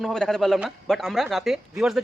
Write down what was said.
দেখাতে পারলাম না, বাট আমরা রাতে ভিউয়ার্সদের।